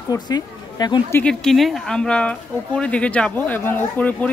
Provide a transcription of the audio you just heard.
করছি। এখন টিকিট কিনে আমরা উপরের দিকে যাব এবং উপরে।